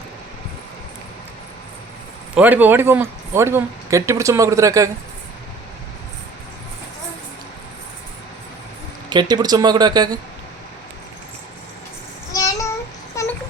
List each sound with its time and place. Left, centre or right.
2.3 s speech: centre
9.0 s speech: centre
12.3 s a sound: centre